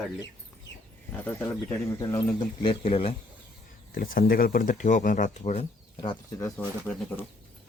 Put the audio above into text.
काढले. आता त्याला बिटाडी मिठाडी लावून एकदम क्लिअर केलेलं आहे. त्याला संध्याकाळपर्यंत ठेवू आपण, रात्रीपर्यंत. रात्रीचे त्याला सोडायचा प्रयत्न करू.